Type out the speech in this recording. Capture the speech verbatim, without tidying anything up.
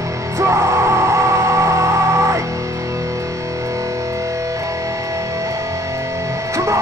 Fight! Come on!